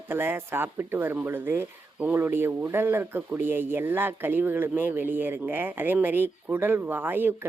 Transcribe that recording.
சாப்பிட்டு வரும் பொழுது உங்களுடைய உடலில் இருக்கக்கூடிய எல்லா கழிவுகளுமே வெளியேறுங்க. அதே மாதிரி குடல் வாயுக்கள்.